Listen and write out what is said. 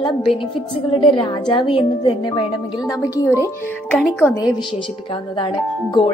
ബെനിഫിറ്റ്സുകളുടെ രാജാവ് എന്ന് തന്നെ വേണമെങ്കിൽ നമുക്ക് ഈ ഒരു കണിക്കൊന്നയെ വിശേഷിപ്പിക്കാവുന്നതാണ്.